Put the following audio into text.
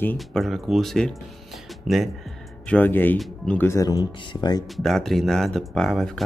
Para jogar com você, né? Jogue aí no G01 que você vai dar a treinada, pá, vai ficar.